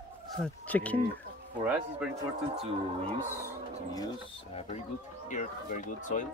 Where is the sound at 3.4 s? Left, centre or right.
Centre.